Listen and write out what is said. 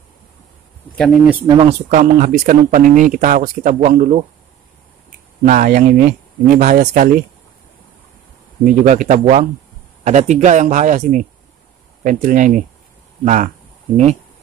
Ikan ini memang suka menghabiskan umpan ini, kita harus kita buang dulu. Nah, yang ini bahaya sekali. Ini juga kita buang. Ada tiga yang bahaya sini pentilnya ini. Nah, ini.